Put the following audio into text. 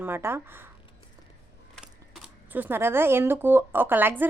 అనమాట. చూస్తున్నారు కదా, ఎందుకు ఒక లగ్జరీ.